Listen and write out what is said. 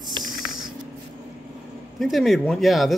I think they made one. Yeah,